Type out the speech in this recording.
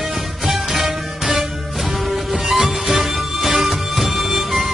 (no speech)